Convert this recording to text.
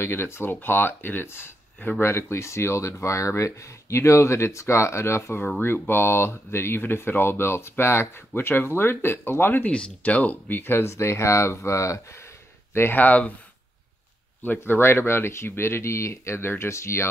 In its little pot in its hermetically sealed environment, you know that it's got enough of a root ball that even if it all melts back, which I've learned that a lot of these don't, because they have like the right amount of humidity and they're just young.